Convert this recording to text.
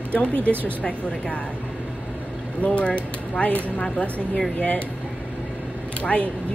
Don't be disrespectful to God. Lord, why isn't my blessing here yet? Why